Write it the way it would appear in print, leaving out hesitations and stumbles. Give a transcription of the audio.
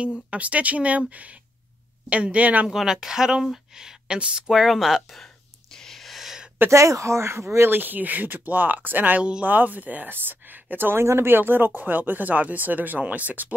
I'm stitching them, and then I'm going to cut them and square them up. But they are really huge blocks, and I love this. It's only going to be a little quilt because obviously there's only 6 blocks.